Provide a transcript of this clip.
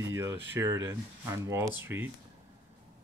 The Sheraton on Wall Street.